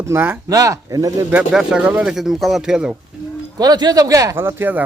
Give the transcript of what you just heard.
না। না। এনে যে ব্যবসা করবার এসে তুমি কলা থুয়ে যাও। করে থুয়ে যাব কে? কলা থুয়ে যাও।